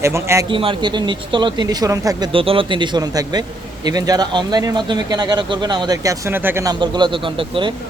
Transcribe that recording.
এবং একই মার্কেটের নিচতলা তিনটি শোরুম থাকবে, দোতলা তিনটি শোরুম থাকবে। ইভেন যারা অনলাইনের মাধ্যমে কেনাকাটা করবেন, আমাদের ক্যাপশনে থাকা নাম্বারগুলোতে কন্ট্যাক্ট করে।